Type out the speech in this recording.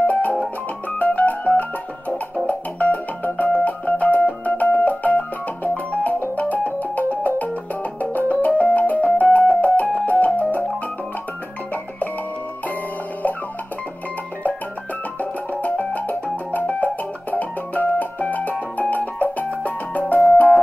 (no speech)